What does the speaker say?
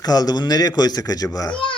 Kaldı. Bunu nereye koysak acaba?